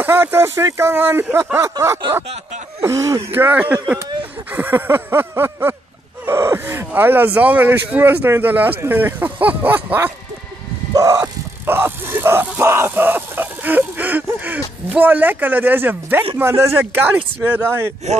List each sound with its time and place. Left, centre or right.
0.0 s speech: right
3.3 s speech: right
11.0 s vehicle: right
11.6 s speech: right